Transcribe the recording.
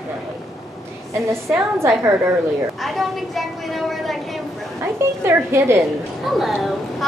And the sounds I heard earlier. I don't exactly know where that came from. I think they're hidden. Hello.